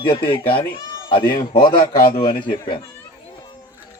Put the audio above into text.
బాధ్యతే కానీ అదేం హోదా కాదు అని చెప్పాను.